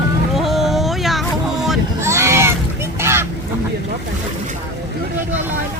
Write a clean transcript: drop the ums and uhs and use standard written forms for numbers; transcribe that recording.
โอ้โห อย่างโหด ดูดูดูลอย